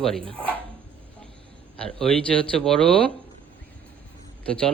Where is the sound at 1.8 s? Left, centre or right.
Centre.